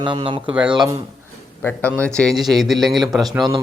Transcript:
നമുക്ക് വെള്ളം പെട്ടെന്ന് ചേഞ്ച് ചെയ്തില്ലെങ്കിലും പ്രശ്നമൊന്നും.